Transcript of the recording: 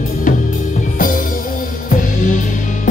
(no speech)